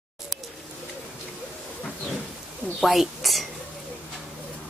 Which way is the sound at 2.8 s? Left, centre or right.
Centre.